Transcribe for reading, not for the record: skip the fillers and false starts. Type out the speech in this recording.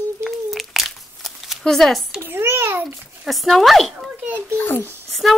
Who's this? A Snow White. Snow.